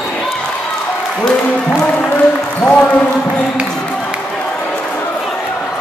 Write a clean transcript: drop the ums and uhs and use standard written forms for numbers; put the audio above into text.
Three-pointer, Corey Payton.